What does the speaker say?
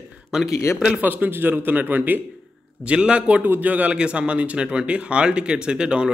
మనకి ఏప్రిల్ 1 నుంచి జరుగుతున్నటువంటి జిల్లా కోర్టు ఉద్యోగాలకి సంబంధించినటువంటి హాల్ టికెట్స్ అయితే డౌన్లోడ్.